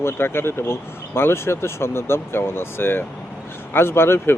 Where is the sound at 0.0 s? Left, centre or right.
Left.